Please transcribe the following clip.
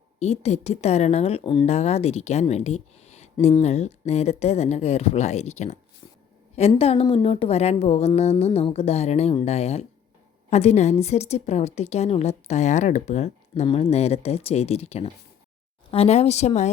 ഈ തെറ്റിദ്ധാരണകൾ ഉണ്ടാകാതിരിക്കാൻ വേണ്ടി നിങ്ങൾ നേരത്തെ തന്നെ കെയർഫുള്ളായിരിക്കണം. എന്താണ് മുന്നോട്ട് വരാൻ പോകുന്നതെന്ന് നമുക്ക് ധാരണയുണ്ടായാൽ അതിനനുസരിച്ച് പ്രവർത്തിക്കാനുള്ള തയ്യാറെടുപ്പുകൾ നമ്മൾ നേരത്തെ ചെയ്തിരിക്കണം. അനാവശ്യമായ